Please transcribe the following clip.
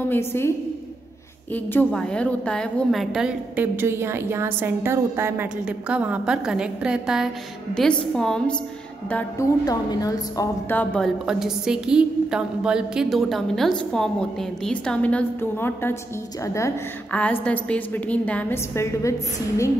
में से एक जो वायर होता है वो मेटल टिप जो यहाँ सेंटर होता है मेटल टिप का, वहाँ पर कनेक्ट रहता है। This forms the two terminals of the bulb, और जिससे कि बल्ब के दो टर्मिनल्स फॉर्म होते हैं। These terminals do not touch each other as the space between them is filled with sealing.